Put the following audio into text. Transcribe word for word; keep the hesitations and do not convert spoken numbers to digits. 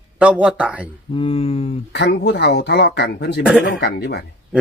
แต่ว่าตาย อืม คันผู้เฒ่าทะเลาะกันเพิ่นสิบ่อยู่นำกันที่บัดนี้